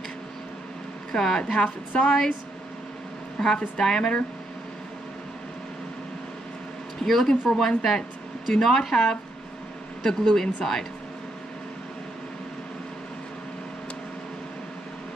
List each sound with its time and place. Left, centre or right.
1.1 s speech: centre
1.4 s a woman's voice: left
3.3 s speech: centre
7.0 s speech: centre